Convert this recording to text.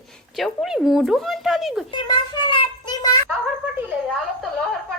ચકુડી મોઢું હંતાડી ગઈ. લહરપટ્ટી લેવી. હાલો તો લહરપટ્ટી.